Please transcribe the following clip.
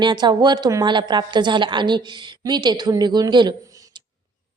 वर तुम्हाला प्राप्त झाला आणि मी तेथून निघून गेलो.